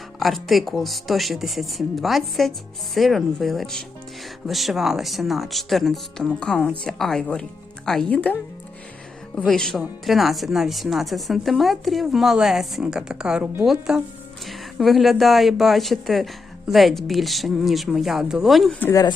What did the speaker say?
Артикул 16720 Siren Village. Вишивалася на 14-му каунті Ivory Aida. Вийшло 13 на 18 см. Малесенька така робота виглядає, бачите, ледь більше, ніж моя долонь. Зараз.